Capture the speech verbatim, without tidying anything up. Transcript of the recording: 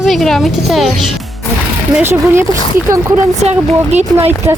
Wygram i ty też. My już ogólnie po wszystkich konkurencjach było git, no i teraz.